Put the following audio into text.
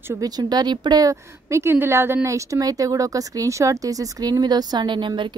చూపించుంటారు. ఇప్పుడే మీకు ఇందులో ఏదన్నా ఇష్టమైతే కూడా ఒక స్క్రీన్ షాట్ తీసి స్క్రీన్ మీద వస్తుండే నెంబర్కి.